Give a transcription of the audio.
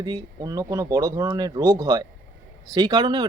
যদি অন্য কোনো বড় ধরনের রোগ হয়, সেই কারণেও।